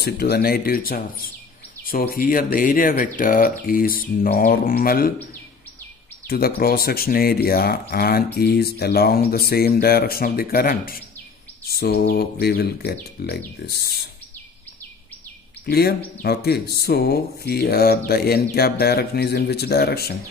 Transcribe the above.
To the negative charge. So here the area vector is normal to the cross section area and is along the same direction of the current. So we will get like this. Clear? Okay, so here the n cap direction is in which direction?